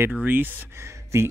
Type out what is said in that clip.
Wreath, the